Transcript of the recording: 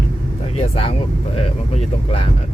ถ้าเกียร์สามก็มันก็อยู่ตรงกลาง